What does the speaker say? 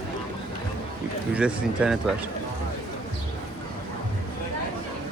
Ücretsiz internet var.